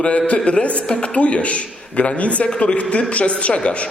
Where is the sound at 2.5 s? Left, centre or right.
Left.